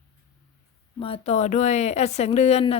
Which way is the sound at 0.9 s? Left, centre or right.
Centre.